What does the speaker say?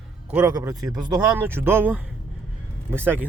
Коробка працює бездоганно, чудово, без всяких.